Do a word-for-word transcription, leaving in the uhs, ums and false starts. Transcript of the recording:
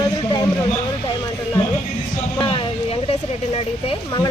రోజులు టైం, రెండు రోజులు టైం అంటున్నారు. మా వెంకటేశ్వర రెడ్డిని అడిగితే మంగళ.